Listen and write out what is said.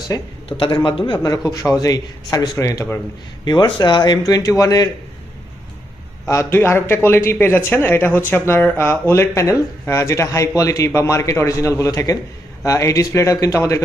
আছে, তো তাদের মাধ্যমে আপনারা খুব সহজেই সার্ভিস করে নিতে পারবেন। ভিউয়ার্স, M21-এর দুই আরেকটা কোয়ালিটি পেয়ে যাচ্ছেন। এটা হচ্ছে আপনার ওলেড প্যানেল, যেটা হাই কোয়ালিটি বা মার্কেট অরিজিনাল বলে থাকেন। এই ডিসপ্লেটাও কিন্তু আমাদের।